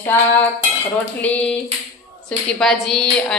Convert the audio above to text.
શાક, રોટલી, સૂકી ભાજી.